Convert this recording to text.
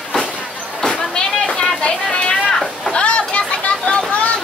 មិនមែនទេផ្ញើស្អីណាអឺផ្ញើសាច់កន្លងផង។